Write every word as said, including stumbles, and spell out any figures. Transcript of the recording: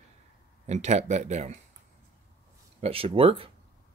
and tap that down. That should work.